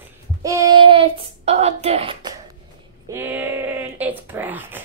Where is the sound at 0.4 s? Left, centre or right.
Centre.